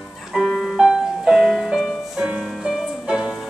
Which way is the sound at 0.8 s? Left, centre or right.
Centre.